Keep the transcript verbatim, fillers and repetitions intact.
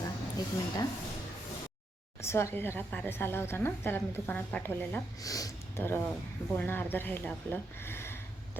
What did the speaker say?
एक मिनटं, सॉरी, जरा पारस आला होता ना, त्याला मी दुकानात पाठवलेला, तर बोलणं अर्धं राहिलं आपलं.